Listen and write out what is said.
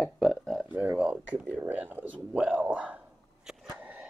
But that very well could be a random as well.